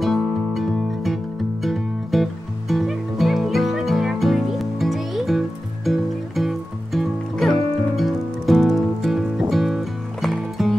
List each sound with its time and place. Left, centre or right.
0.0 s music: centre